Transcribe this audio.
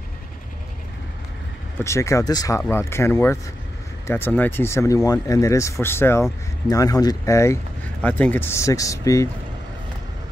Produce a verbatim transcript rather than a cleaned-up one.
But check out this hot rod Kenworth. That's a nineteen seventy-one, and it is for sale, nine hundred A. I think it's a six speed.